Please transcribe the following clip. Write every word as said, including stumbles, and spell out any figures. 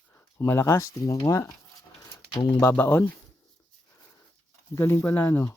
Kung malakas, tingnan ko nga. Kung babaon. Ang galing pala, no.